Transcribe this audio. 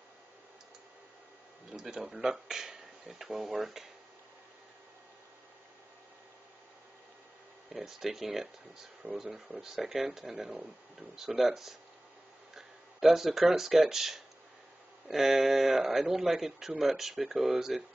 A little bit of luck, it will work. Yeah, it's taking it. It's frozen for a second, and then we'll do. So that's the current sketch. I don't like it too much because it